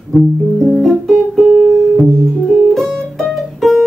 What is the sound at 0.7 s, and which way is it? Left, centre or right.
Music, centre.